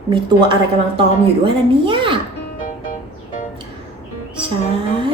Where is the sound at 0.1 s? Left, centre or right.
Centre.